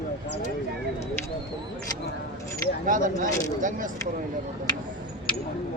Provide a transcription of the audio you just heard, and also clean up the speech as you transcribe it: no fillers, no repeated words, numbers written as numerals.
కాదన్నా, జంగమేశ్వరపురం వెళ్ళే రోడ్డు.